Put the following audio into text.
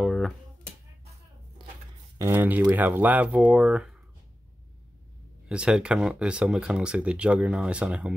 And here we have Lavor. His head kind of, his helmet kind of looks like the Juggernaut. It's not a helmet.